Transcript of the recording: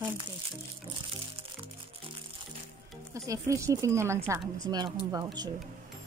5 pesos to. Kasi free shipping naman sa akin kasi meron akong voucher.